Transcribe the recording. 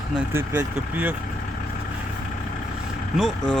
Знайти 5 копійок. Ну,